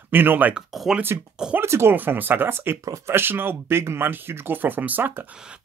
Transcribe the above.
You know, like quality goal from Saka. That's a professional, big man, huge goal from Saka.